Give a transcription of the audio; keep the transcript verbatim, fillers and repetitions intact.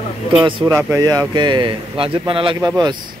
Ke Surabaya. Oke, lanjut mana lagi Pak Bos?